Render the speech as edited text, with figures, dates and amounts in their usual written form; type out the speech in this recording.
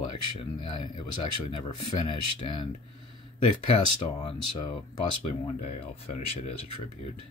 Collection. It was actually never finished, and they've passed on, so possibly one day I'll finish it as a tribute.